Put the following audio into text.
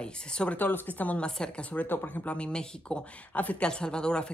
Países, sobre todo los que estamos más cerca, sobre todo, por ejemplo, a mi México, afecta a El Salvador, afecta